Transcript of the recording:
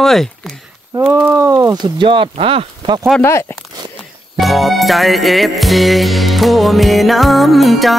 ເອີຍ ໂອ້ ສຸດຍອດ ພັກຜ່ອນໄດ້. ຂອບໃຈ FC ຜູ້ມີນ້ຳໃຈ